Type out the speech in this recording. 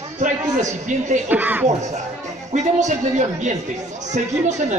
Trae tu recipiente o tu bolsa. Cuidemos el medio ambiente. Seguimos en la